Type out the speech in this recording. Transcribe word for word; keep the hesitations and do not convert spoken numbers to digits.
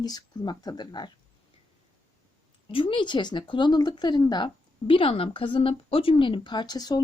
Kurmaktadırlar. Cümle içerisinde kullanıldıklarında bir anlam kazanıp o cümlenin parçası.